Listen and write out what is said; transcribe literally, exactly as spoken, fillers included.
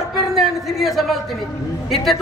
ನಾನು ಸೀರಿಯಸ್ ಮಾಡ್ತೀನಿ ಇತ್ತೆ.